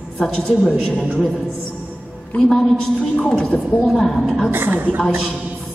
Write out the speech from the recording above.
Such as erosion and rivers. We manage 3/4 of all land outside the ice sheets.